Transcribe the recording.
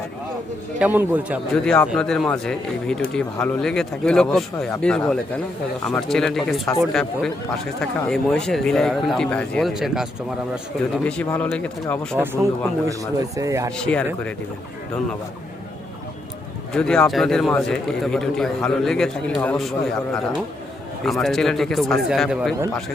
কেমন বলছে আপনাদের কাছে? যদি আপনাদের মাঝে এই ভিডিওটি ভালো লেগে থাকে 2 লক্ষ 20 অবশ্যই আপনারা বলে, তাই না? তো দর্শক, আমার চ্যানেলটিকে 2 লক্ষ 20 পর্যন্ত সাবস্ক্রাইব করে পাশে থাকা এই মহিষের বেল আইকনটি বাজিয়ে দিবেন। বলছে কাস্টমার, আমরা শুনলাম। যদি বেশি ভালো লেগে থাকে অবশ্যই বন্ধু বান্ধবের অসংখ্য মহিষ মাঝে রয়েছে এই হাটটিতে। শেয়ার করে দিবেন। ধন্যবাদ। যদি আপনাদের মাঝে এই ভিডিওটি ভালো লেগে থাকে অবশ্যই আপনারা আমার চ্যানেলটিকে সাবস্ক্রাইব করে পাশে।